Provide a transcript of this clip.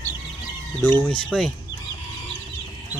Dungis pa eh.